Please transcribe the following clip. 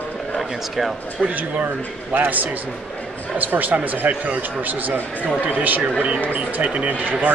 against Cal. What did you learn last season as first time as a head coach versus going through this year? What are you taking in? Did you learn